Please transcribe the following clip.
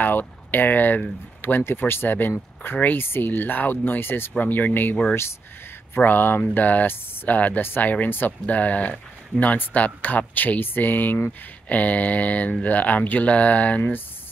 Out 24/7 crazy loud noises from your neighbors, from the sirens of the non-stop cop chasing and the ambulance.